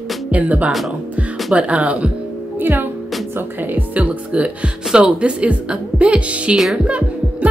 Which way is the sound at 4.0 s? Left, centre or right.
Centre.